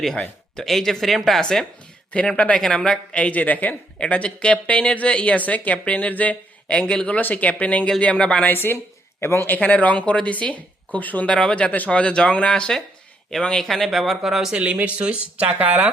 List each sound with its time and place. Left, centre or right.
0.0 s speech: centre
2.2 s a woman's voice: left
3.2 s a woman's voice: left
3.9 s a woman's voice: left
7.2 s a woman's voice: left
8.4 s a woman's voice: left
9.2 s speech: left
9.5 s a woman's voice: left
11.3 s a woman's voice: left
13.7 s speech: centre
14.5 s speech: right